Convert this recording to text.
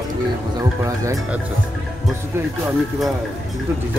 সজাব পৰা যায়। আচ্ছা। বস্তুটো এইটো আমি কিবা যোনটো ডিজাইন।